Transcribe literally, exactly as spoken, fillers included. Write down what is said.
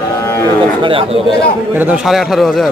এটা দাম সাড়ে আঠারো হাজার।